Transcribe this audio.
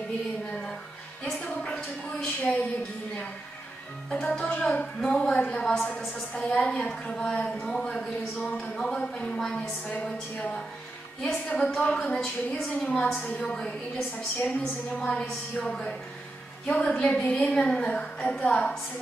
Беременных. Если вы практикующая йогиня, это тоже новое для вас, это состояние открывает новые горизонты, новое понимание своего тела. Если вы только начали заниматься йогой или совсем не занимались йогой, йога для беременных – это